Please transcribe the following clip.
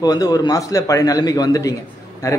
இப்போ வந்து ஒரு மாசத்துல பழைய நிலைமைக்கு வந்துட்டீங்க. நிறைய.